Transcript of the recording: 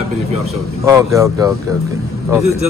Happen if you are shouting. Okay. This is just.